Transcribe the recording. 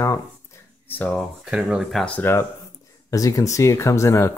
So couldn't really pass it up. As you can see, it comes in a